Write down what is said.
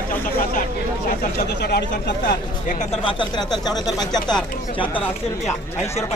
64, 65, 66, 67, 68, 70, 71, 72, 73, 74, 75, 76, 80 रुपया, 80 रुपये.